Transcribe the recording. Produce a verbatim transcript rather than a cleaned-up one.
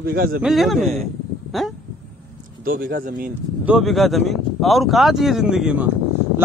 बीघा जमीन मिल जाए ना, मिल जाए हैं? दो बीघा जमीन। दो बीघा जमीन, और का चाहिए जिंदगी में।